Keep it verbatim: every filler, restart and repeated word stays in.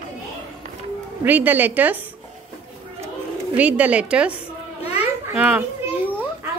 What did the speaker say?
Read the letters. Read the letters. Ah. U.